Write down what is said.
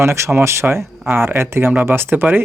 অনেক সমস্যা হয়, আর এর থেকে আমরা বাঁচতে পারি।